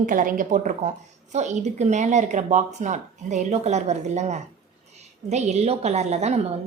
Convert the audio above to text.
Colour இங்கே போட்டிருக்கோம். So இதுக்கு மேலே இருக்கிற பாக்ஸ் not, இந்த எல்லோ கலர் வருது இல்லைங்க, இந்த எல்லோ கலரில் தான் நம்ம வந்து.